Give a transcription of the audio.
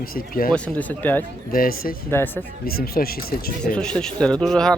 75 85 10 10 864. 764. Дуже гарно.